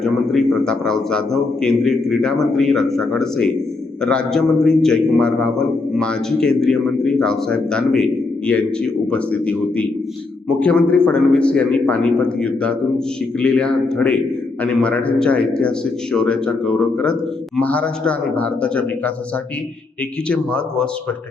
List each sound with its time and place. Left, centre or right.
0.0 s a man's voice: centre
20.2 s a man's voice: centre